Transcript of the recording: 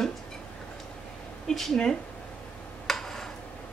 İçine.